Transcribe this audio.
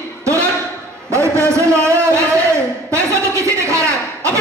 तुरंत। भाई पैसे लाया। पैसे तो किसी दिखा रहा है।